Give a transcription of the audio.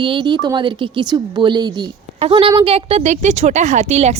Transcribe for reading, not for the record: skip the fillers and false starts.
দিয়েই দিই, তোমাদেরকে কিছু বলেই দিই। এখন আমাকে একটা দেখতে ছোটা হাতি লাগছে।